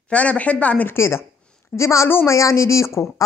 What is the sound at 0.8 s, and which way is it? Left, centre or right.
A woman's voice, left.